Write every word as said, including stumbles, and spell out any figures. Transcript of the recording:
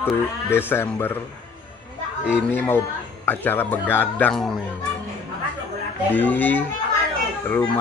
Desember ini mau acara begadang nih di rumah.